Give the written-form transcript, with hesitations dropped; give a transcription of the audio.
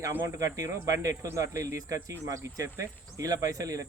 Amount కట్టిరో బండి ఎట్లుందో అట్లా వీళ్ళు తీసుకొచ్చి మాకు ఇచ్చేస్తే వీళ్ళ పైసలు వీళ్ళకి.